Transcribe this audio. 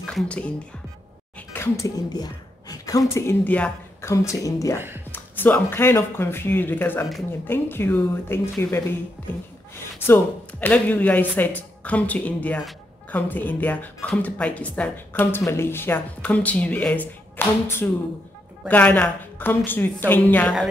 Come to India, come to India, come to India, come to India. So I'm kind of confused because I'm thinking, thank you, baby, thank you. So I love you guys said, come to India, come to India, come to Pakistan, come to Malaysia, come to US, come to Ghana, come to Kenya.